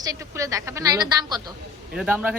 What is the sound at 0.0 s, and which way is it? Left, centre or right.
A woman's voice, centre.